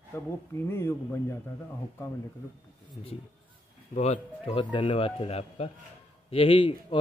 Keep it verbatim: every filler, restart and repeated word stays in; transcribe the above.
तब वो पीने योग्य बन जाता था, हुक्का में लेकर लोग पीते थे। जी, बहुत बहुत धन्यवाद सर आपका। यही।